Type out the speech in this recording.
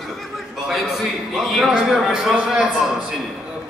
Бойцы Ильин, Ковер приглашается. Синий.